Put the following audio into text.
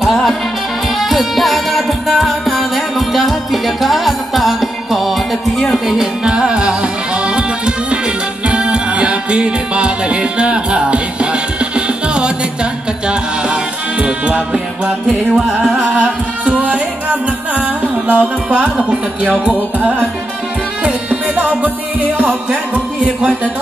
กัน ถึงหน้าหน้าทุ่งนาหน้าแรงน้องจ้าพี่จะค้าน้ำตาลขอแต่เพียงได้เห็นหน้า ขอแต่เพียงได้เห็นหน้า อยากพี่ได้มาและเห็นหน้าหายไป นอนในจันกระจา โดดวางเวียงวางเทวา สวยงามนักหนาเรานางฟ้าเราคงจะเกี่ยวโคกัน เห็นไหมเราคนนี้อ้อมแขนของพี่คอยแต่